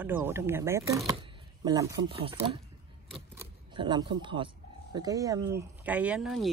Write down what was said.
Đồ ở trong nhà bếp đó, mình làm compost đó, làm compost rồi cái cây á, nó nhiều.